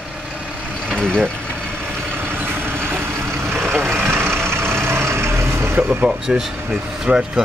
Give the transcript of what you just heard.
There we go. A couple of boxes with thread.